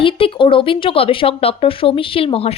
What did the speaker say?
সাহিত্যিক ও রবীন্দ্র গবেষক ডক্টর সমীর শীল মহাশয়।